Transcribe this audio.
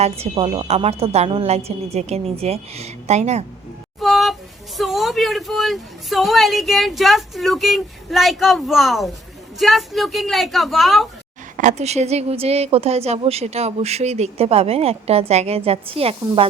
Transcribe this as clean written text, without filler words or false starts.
লাগছে বলো? আমার তো দারুণ লাগছে নিজেকে নিজে, তাই না? Pop, so beautiful, so elegant, just looking like a wow. Just looking like a wow. এত সেজে গুজে কোথায় যাব সেটা অবশ্যই দেখতে পাবে। একটা জায়গায় যাচ্ছি এখন।